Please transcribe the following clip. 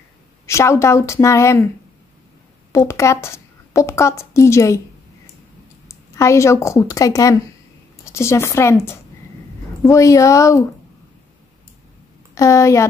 Shout-out naar hem. Popcat DJ. Hij is ook goed. Kijk hem. Het is een friend. Wojo. Ja.